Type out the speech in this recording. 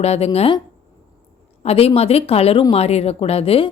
கூடாதுங்க. அதே மாதிரி கலரும் மாறிடக்கூடாது.